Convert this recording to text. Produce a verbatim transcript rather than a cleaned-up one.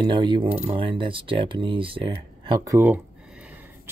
I know you won't mind. That's Japanese there. How cool.